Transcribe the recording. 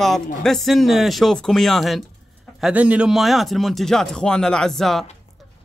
بس نشوفكم اياهن. هذني الامايات المنتجات اخواننا الأعزاء.